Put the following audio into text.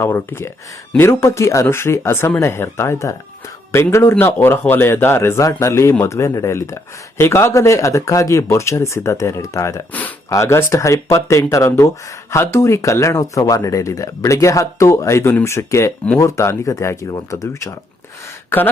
ಅವರೊಟ್ಟಿಗೆ ನಿರೂಪಕಿ ಅನುಶ್ರೀ ಹಸೆಮಣೆ ಹೇರ್ತಾ ಇದ್ದಾರೆ. ಬೆಂಗಳೂರಿನ ಹೊರವಲಯದ ರೆಸಾರ್ಟ್ನಲ್ಲಿ ಮದುವೆ ನಡೆಯಲಿದೆ. ಈಗಾಗಲೇ ಅದಕ್ಕಾಗಿ ಭರ್ಜರಿ ಸಿದ್ಧತೆ ನಡೀತಾ ಇದೆ. ಆಗಸ್ಟ್ 28ರಂದು ಅದ್ದೂರಿ ಕಲ್ಯಾಣೋತ್ಸವ ನಡೆಯಲಿದೆ. ಬೆಳಗ್ಗೆ 10:05ಕ್ಕೆ ಮುಹೂರ್ತ ನಿಗದಿಯಾಗಿರುವಂತದ್ದು ವಿಚಾರ.